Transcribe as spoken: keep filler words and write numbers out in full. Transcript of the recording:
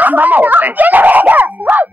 நான் தாம்மா ஓட்டுறேன்.